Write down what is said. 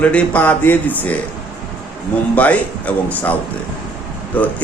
Already পা দিয়ে দিছে মুম্বাই এবং সাউথে। তো।